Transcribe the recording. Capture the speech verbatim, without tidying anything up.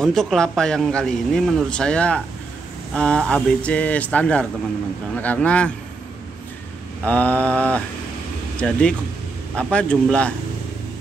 Untuk kelapa yang kali ini menurut saya uh, A B C standar teman-teman, karena, karena uh, jadi apa jumlah.